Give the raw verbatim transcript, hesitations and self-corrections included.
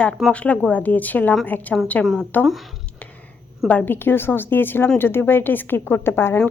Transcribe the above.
চাট মশলা গুঁড়া দিয়েছিলাম এক চামচের মতো। বারবিকিউ সস দিয়েছিলাম, যদিও বা এটা স্কিপ করতে পারেন।